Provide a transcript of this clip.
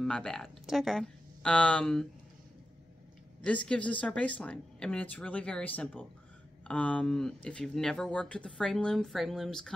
My bad. It's okay. This gives us our baseline. I mean, it's really very simple. If you've never worked with a Frameloom, Framelooms